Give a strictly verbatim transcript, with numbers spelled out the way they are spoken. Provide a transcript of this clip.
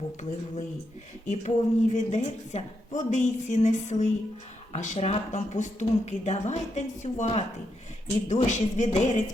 Пливли, і повні відерця водиці несли. Аж раптом пустунки давай танцювати, і дощ із відерець.